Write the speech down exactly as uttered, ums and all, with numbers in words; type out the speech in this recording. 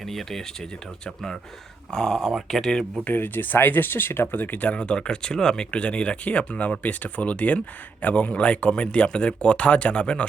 ইয়েটা এসছে, যেটা হচ্ছে আপনার আমার ক্যাটের বুটের যে সাইজ এসছে সেটা আপনাদেরকে জানানো দরকার ছিল। আমি একটু জানিয়ে রাখি, আপনারা আমার পেজটা ফলো দিয়েন এবং লাইক কমেন্ট দিয়ে আপনাদের কথা জানাবেন।